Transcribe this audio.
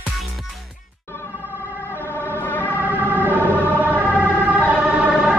(no speech)